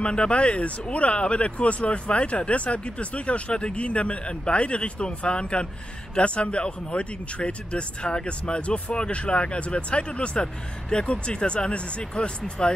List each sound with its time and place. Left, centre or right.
0.0 s speech: left